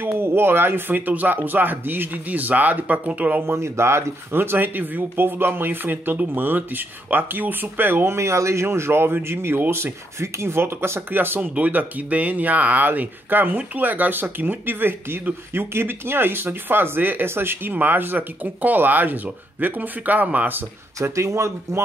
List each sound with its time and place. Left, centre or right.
0.0 s speech: right
3.4 s speech: right
21.0 s speech: right